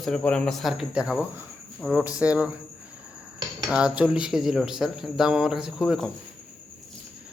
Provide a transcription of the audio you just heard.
পরে আমরা সার্কিট দেখাবো। Load cell 40 KG load cell, দাম আমার কাছে খুবই কম।